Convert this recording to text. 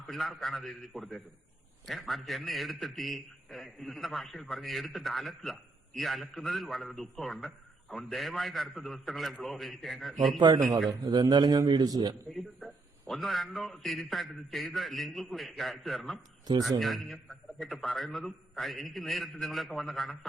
പിള്ളേർക്കാണ് അത് എഴുതി കൊടുത്തേക്കുന്നത്. മറിച്ച് എന്നെ എടുത്തിട്ട് ഈ നിങ്ങളുടെ ഭാഷയിൽ പറഞ്ഞ് എടുത്തിട്ട് അലക്കുക. ഈ അലക്കുന്നതിൽ വളരെ ദുഃഖമുണ്ട്. അതുകൊണ്ട് ദയവായിട്ട് അടുത്ത ദിവസങ്ങളെ ബ്ലോഗ് എനിക്ക് അതിന് ഉറപ്പായിട്ടും ഫാദർ, ഇതെന്തായാലും ഞാൻ വീഡിയോ ചെയ്യാം. ചെയ്തിട്ട് ഒന്നോ രണ്ടോ സീരീസ് ആയിട്ട് ഇത് ചെയ്ത് ലിങ്ക് എനിക്ക് അയച്ചു തരണം. തീർച്ചയായും. ഞാൻ ഇങ്ങനെ സങ്കടപ്പെട്ട് പറയുന്നതും എനിക്ക് നേരിട്ട് നിങ്ങളൊക്കെ വന്ന് കാണാൻ.